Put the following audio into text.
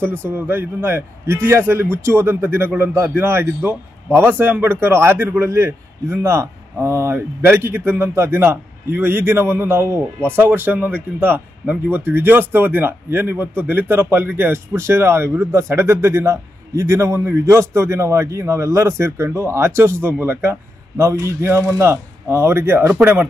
ಸಲ್ಲಿಸುವುದ ಇದನ್ನ ಇತಿಹಾಸದಲ್ಲಿ ಮುಚ್ಚಿ ಹೋದಂಥ ದಿನಗಳಂತ ದಿನ ಆಗಿದ್ದು, ಬಾಬಾ ಸಾಹೇಬ್ ಅಂಬೇಡ್ಕರ್ ಆ ದಿನಗಳಲ್ಲಿ ಇದನ್ನ ಬೆಳಕಿಗೆ ತಂದಂಥ ದಿನ. ಈ ದಿನವನ್ನು ನಾವು ಹೊಸ ವರ್ಷ ಅನ್ನೋದಕ್ಕಿಂತ ನಮ್ಗೆ ಇವತ್ತು ವಿಜಯೋತ್ಸವ ದಿನ. ಏನು ಇವತ್ತು ದಲಿತರ ಪಾಲಿಗೆ ಅಸ್ಪೃಶ್ಯರ ವಿರುದ್ಧ ಸೆಡೆದೆದ್ದ ದಿನ. ಈ ದಿನವನ್ನು ವಿಜಯೋತ್ಸವ ದಿನವಾಗಿ ನಾವೆಲ್ಲರೂ ಸೇರ್ಕೊಂಡು ಆಚರಿಸೋದ್ರ ಮೂಲಕ ನಾವು ಈ ದಿನವನ್ನು ಅವರಿಗೆ ಅರ್ಪಣೆ ಮಾಡ್ತೀವಿ.